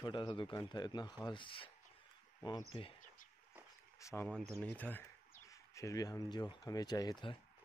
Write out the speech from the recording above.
छोटा सा दुकान था, इतना ख़ास वहाँ पे सामान तो नहीं था, फिर भी हम जो हमें चाहिए था।